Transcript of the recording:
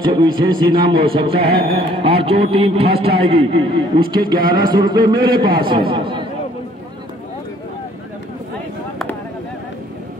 विशेष इनाम हो सकता है और जो टीम फर्स्ट आएगी उसके 1100 रुपए मेरे पास है।